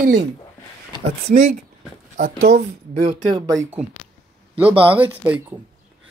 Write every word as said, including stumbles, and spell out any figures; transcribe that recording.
מילים. הצמיג הטוב ביותר ביקום. לא בארץ, ביקום.